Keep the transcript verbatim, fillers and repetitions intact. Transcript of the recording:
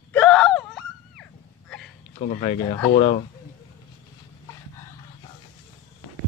Không cần phải hô đâu.